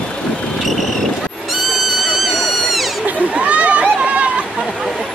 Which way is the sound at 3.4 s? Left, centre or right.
Right.